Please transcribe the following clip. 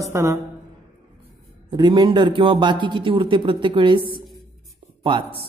असताना रिमाइंडर किंवा बाकी किती उरते प्रत्येक वेळेस? 5.